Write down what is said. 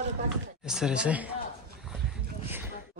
यस्तो रहेछ है।